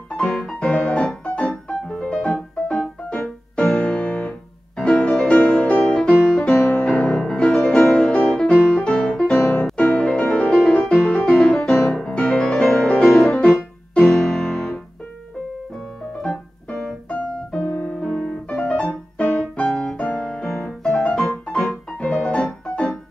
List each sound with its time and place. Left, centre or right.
0.2 s music: centre
7.5 s music: centre
13.0 s piano: centre
16.2 s piano: centre
17.7 s piano: centre
19.1 s music: left